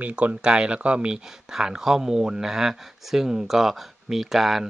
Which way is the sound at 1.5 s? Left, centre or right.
Centre.